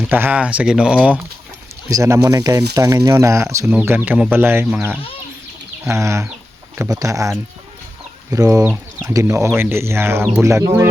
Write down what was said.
Taha sa Ginoo. Bisan amo ning kahimtang ninyo na sunugan kamo balay, mga kabataan. Pero ang Ginoo hindi iya bulag.